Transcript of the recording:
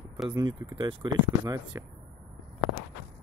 Про знаменитую китайскую речку знают все.